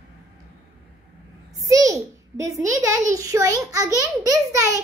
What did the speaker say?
See, this needle is showing again this direction.